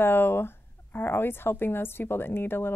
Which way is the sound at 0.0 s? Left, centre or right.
Left.